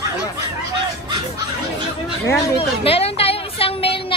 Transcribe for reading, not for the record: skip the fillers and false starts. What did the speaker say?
Ayan, dito. Meron tayong isang male na.